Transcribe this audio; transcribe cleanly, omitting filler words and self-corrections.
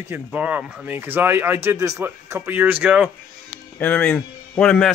Freaking bomb. I mean, because I did this a couple years ago, and I mean, what a mess.